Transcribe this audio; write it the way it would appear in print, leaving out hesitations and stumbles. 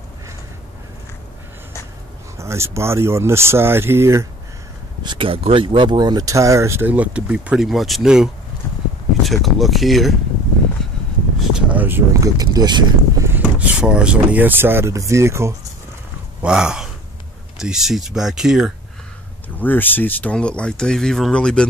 Nice body on this side here. It's got great rubber on the tires. They look to be pretty much new. You take a look here. These tires are in good condition. As far as on the inside of the vehicle, wow. These seats back here, the rear seats don't look like they've even really been